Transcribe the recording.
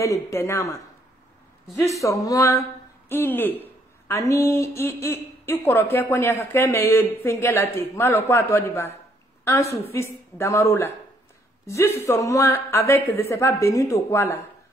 Le bɛnn'a ma. Juste seulement il est ani i kɔrɔkɛ kɔni a ka kɛ mɛ ye fɛnkɛ la ten, m'a lɔn ko a tɔ di ba an su fils Damaro la. Juste seulement avec, je sais pas, Benito quoi là.